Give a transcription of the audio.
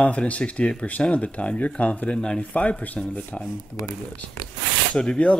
Confident 68% of the time, you're confident 95% of the time what it is. So to be able